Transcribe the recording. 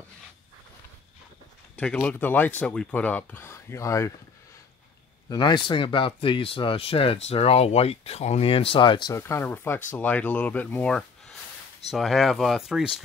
Take a look at the lights that we put up. The nice thing about these sheds, they're all white on the inside, so it kind of reflects the light a little bit more. So I have three